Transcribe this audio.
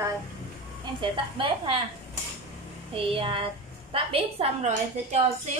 Rồi em sẽ tắt bếp ha. Thì tắt bếp xong rồi em sẽ cho xíu.